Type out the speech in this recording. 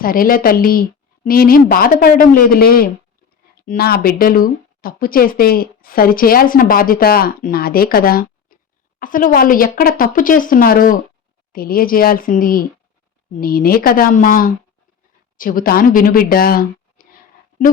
సరేలే తల్లి, నేనేం బాధపడడం లేదులే. నా బిడ్డలు తప్పు చేస్తే సరిచేయాల్సిన బాధ్యత నాదే కదా. అసలు వాళ్ళు ఎక్కడ తప్పు చేస్తున్నారో తెలియజేయాల్సింది నేనే కదా అమ్మా. చెబుతాను వినుబిడ్డా.